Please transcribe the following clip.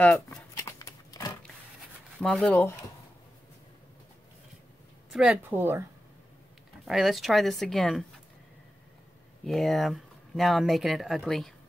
Up my little thread puller. All right, let's try this again. Yeah, now I'm making it ugly.